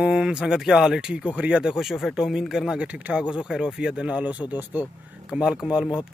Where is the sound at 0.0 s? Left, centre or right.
Centre.